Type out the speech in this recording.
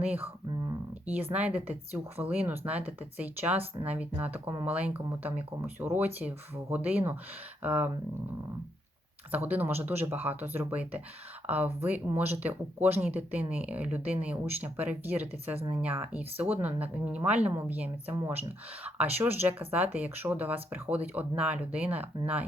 Них і знайдете цю хвилину, знайдете цей час навіть на такому маленькому там якомусь уроці в годину. За годину можна дуже багато зробити. Ви можете у кожній дитини, людини, учня перевірити це знання, і все одно на мінімальному об'ємі це можна. А що ж вже казати, якщо до вас приходить одна людина на